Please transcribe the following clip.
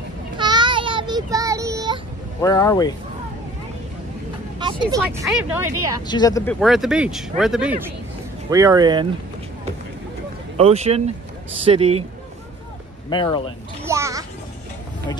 Hi, everybody. Where are we? She's like, I have no idea. She's at the. We're at the beach. We're at the beach. We are in Ocean City, Maryland. Yeah. We